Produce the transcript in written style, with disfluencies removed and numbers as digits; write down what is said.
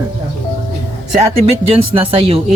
Si Ate Beth Jones nasa US.